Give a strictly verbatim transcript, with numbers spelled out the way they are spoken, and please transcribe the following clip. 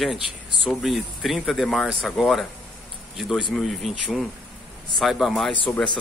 Gente, sobre trinta de março agora de dois mil e vinte e um, saiba mais sobre essa